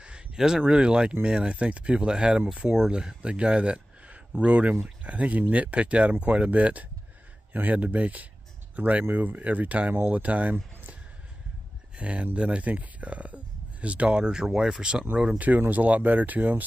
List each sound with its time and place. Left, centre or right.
0.0 s a sound: centre
0.4 s speech: centre
12.0 s speech: right
15.3 s speech: right